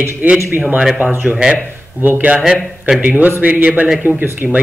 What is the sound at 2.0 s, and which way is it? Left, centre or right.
Speech, right.